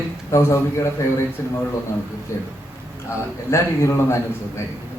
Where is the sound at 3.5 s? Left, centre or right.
Left.